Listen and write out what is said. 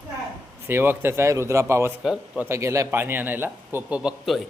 सेवक त्याचा आहे रुद्रा पावसकर, तो आता गेलाय पाणी आणायला. पोपो बघतोय.